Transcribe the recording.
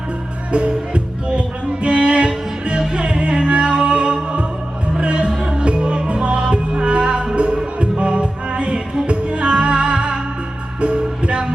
ถูกรังแกหรือแค่เงา หรือเขามองข้ามบอกให้ทุกอย่าง จะ